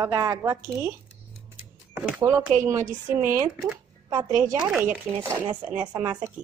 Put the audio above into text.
Joga água aqui. Eu coloquei uma de cimento para 3 de areia aqui nessa massa aqui.